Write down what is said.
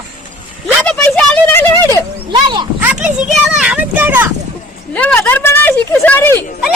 લે તો પૈસા આલી રે, લે હેડ. લે લે, આટલી શીખી આલો, આમ જ કાઢો. લે, વધારે બનાવ શીખી સોરી.